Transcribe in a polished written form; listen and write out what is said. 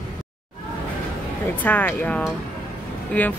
They tired, y'all. We in.